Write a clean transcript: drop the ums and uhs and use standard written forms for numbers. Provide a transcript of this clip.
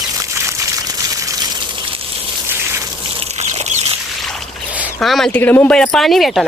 आम्हाला तिकडे मुंबईला पाणी भेटा.